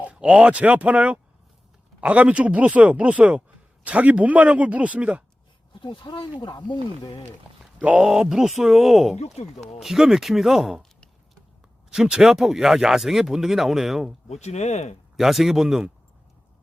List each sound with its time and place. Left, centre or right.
0.0 s speech: right
7.8 s speech: right
8.0 s speech: centre
11.9 s speech: centre
15.1 s speech: centre